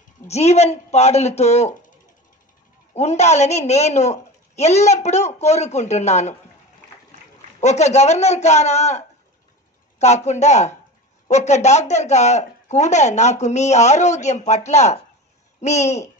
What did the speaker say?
జీవన్ పాటలతో ఉండాలని నేను ఎల్లప్పుడూ కోరుకుంటున్నాను. ఒక గవర్నర్ కానా కాకుండా ఒక డాక్టర్గా కూడా నాకు మీ ఆరోగ్యం పట్ల మీ